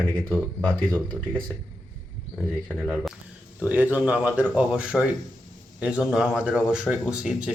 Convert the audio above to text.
কিন্তু বাতি জ্বলতো, ঠিক আছে, এই যে এখানে লাল। তো এজন্য আমাদের অবশ্যই উচিত যে।